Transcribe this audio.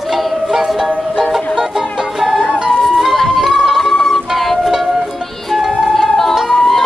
주 안에서 거듭난 우리 기뻐하며.